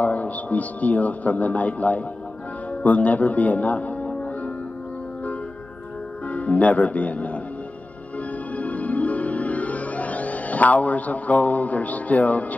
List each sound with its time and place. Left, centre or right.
0.0 s a man's voice: left
6.2 s speech: left
8.5 s music: left